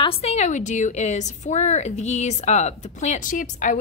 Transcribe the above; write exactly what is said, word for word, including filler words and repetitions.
Last thing I would do is for these, uh, the plant shapes, I would